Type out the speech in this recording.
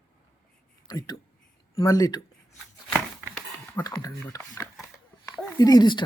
ఇటు మళ్ళీ ఇటు పట్టుకుంటాను, నేను పట్టుకుంటాను. ఇది.